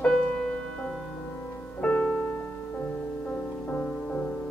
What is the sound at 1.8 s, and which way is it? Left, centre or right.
Music, left.